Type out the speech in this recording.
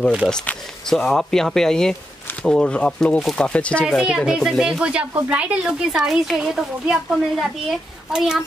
ज़बरदस्त। सो आप यहाँ पे आइए और आप लोगों को काफ़ी अच्छी अच्छी वैरायटी देखने को मिलेगी। कुछ आपको ब्राइडल लुक की साड़ीज चाहिए तो वो भी आपको मिल जाती है। और यहाँ।